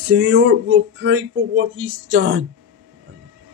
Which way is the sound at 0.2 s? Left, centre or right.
Right.